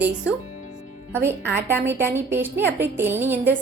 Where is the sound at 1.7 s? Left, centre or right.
Centre.